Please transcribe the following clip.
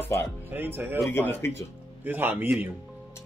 Fire. Pain to hell. What do you give this pizza? It's hot medium.